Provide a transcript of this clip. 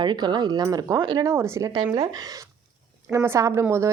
அழுக்கெல்லாம் இல்லாமல் இருக்கும். இல்லைனா ஒரு சில டைமில் நம்ம சாப்பிடும் போதோ.